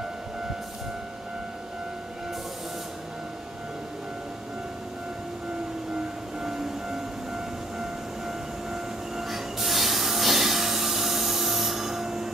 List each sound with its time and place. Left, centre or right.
6.4 s train: centre